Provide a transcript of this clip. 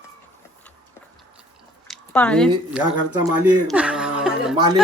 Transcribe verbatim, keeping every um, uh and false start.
पाणी. मी ह्या घरचा माली माले.